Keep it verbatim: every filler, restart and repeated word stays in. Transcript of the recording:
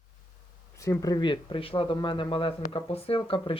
Всім привіт! Прийшла до мене малесенька посилка. Прийшла.